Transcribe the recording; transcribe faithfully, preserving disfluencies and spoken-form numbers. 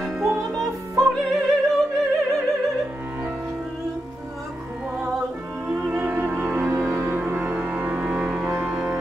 Vois ma folie, ami, je te croirai.